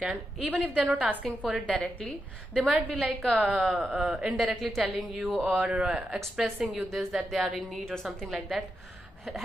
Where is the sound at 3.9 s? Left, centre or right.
Centre.